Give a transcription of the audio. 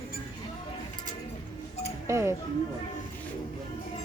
Evet.